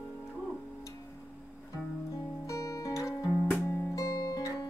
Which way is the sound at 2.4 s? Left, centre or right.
Left.